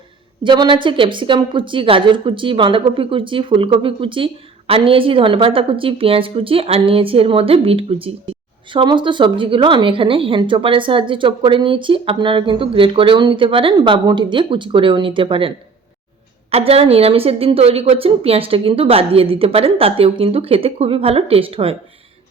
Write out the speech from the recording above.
যেমন আছে ক্যাপসিকাম কুচি, গাজর কুচি, বাঁধাকপি কুচি, ফুলকপি কুচি, আর নিয়েছি ধনেপাতা কুচি, পেঁয়াজ কুচি, আর নিয়েছি এর মধ্যে বিট কুচি। সমস্ত সবজিগুলো আমি এখানে হ্যান্ড চপারের সাহায্যে চপ করে নিয়েছি। আপনারা কিন্তু গ্রেট করেও নিতে পারেন বা বঁটি দিয়ে কুচি করেও নিতে পারেন। আর যারা নিরামিষের দিন তৈরি করছেন, পেঁয়াজটা কিন্তু বাদ দিয়ে দিতে পারেন, তাতেও কিন্তু খেতে খুবই ভালো টেস্ট হয়।